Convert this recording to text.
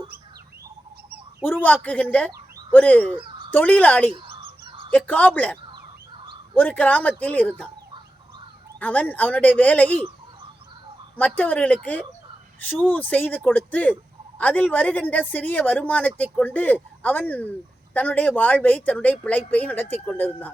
உருவாக்குகின்ற ஒரு தொழிலாளி, எ காப்லர், ஒரு கிராமத்தில் இருந்தான். அவனுடைய வேலை மற்றவர்களுக்கு ஷூ செய்து கொடுத்து அதில் வருகின்ற சிறிய வருமானத்தை கொண்டு அவன் தன்னுடைய வாழ்வை, தன்னுடைய பிழைப்பை நடத்தி கொண்டிருந்தான்.